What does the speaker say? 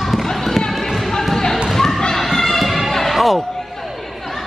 Oh.